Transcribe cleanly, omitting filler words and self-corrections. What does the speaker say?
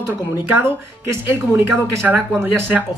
Otro comunicado, que es el comunicado que se hará cuando ya sea